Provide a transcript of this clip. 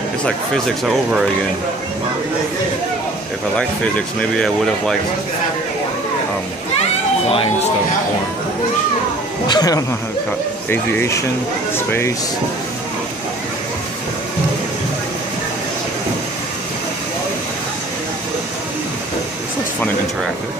It's like physics over again. If I liked physics, maybe I would have liked flying stuff more. I don't know how to call it. Aviation, space. This looks fun and interactive.